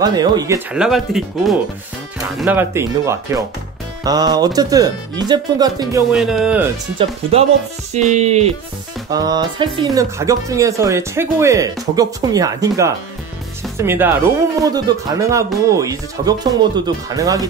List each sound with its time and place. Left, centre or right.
0.0 s speech: centre
7.0 s speech: centre
7.9 s music: right
9.1 s speech: centre